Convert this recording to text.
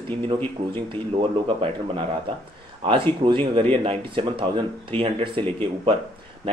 3 दिनों की क्लोजिंग थी, लोअर लो का पैटर्न बना रहा था। आज की क्लोजिंग अगर ये 97,300 से लेके ऊपर।